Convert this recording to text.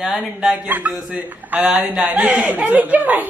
ഞാൻ ഉണ്ടാക്കിയ ജ്യൂസ് അത് ആദ്യം അനിയത്തി കുടിച്ചു.